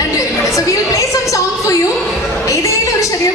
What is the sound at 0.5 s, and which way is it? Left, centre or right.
Music, left.